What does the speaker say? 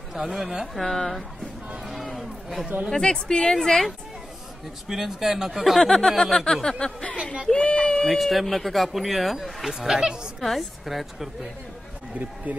चालू आहे ना? हा, कसा एक्सपिरियन्स आहे? एक्सपिरियन्स काय, नख कापून नाही आलाय तो. नेक्स्ट टाइम नख कापून ये. हा. स्क्रॅच करतोय. ग्रिप के.